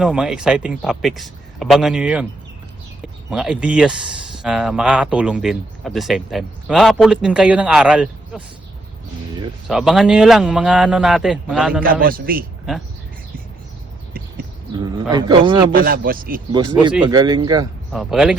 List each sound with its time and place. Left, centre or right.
0.0 s speech: centre
9.6 s speech: centre
11.8 s speech: right
15.1 s speech: centre
15.7 s speech: right
16.5 s speech: centre
17.9 s speech: centre